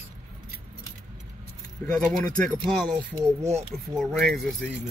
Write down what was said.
Because I want to take Apollo for a walk before it rains this evening.